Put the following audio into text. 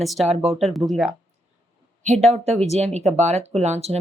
Star bowler Bumrah. Head అవుట్తో విజయం ఇక భారత్కు లాంఛనం.